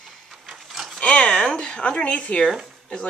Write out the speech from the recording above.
And underneath here is